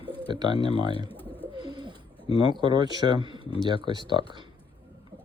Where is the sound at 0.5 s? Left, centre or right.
Left.